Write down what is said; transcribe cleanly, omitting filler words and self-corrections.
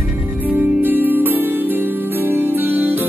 (no speech)